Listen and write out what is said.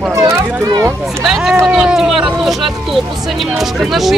Ведро. Сюда я кладу от Тимара тоже октопуса немножко, ножи.